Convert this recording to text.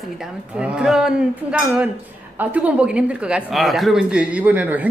아무튼 그런 풍광은 두 번 보기는 힘들 것 같습니다. 아, 그러면 이제 이번에는.